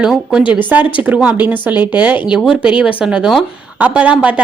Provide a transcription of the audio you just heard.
கொஞ்சம் விசாரிச்சுக்கிருவோம் அப்படின்னு சொல்லிட்டு இங்க ஊர் பெரியவர் சொன்னதும் அப்பதான் பார்த்தா.